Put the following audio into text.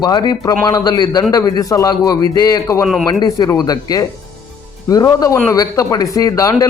ಭಾರೀ ಪ್ರಮಾಣದಲ್ಲಿ ದಂಡ ವಿಧಿಸಲಾಗುವ ವಿಧೇಯಕವನ್ನು ಮಂಡಿಸಿರುವುದಕ್ಕೆ ವಿರೋಧವನ್ನು ವ್ಯಕ್ತಪಡಿಸಿ ದಾಂಡೇಲಿ.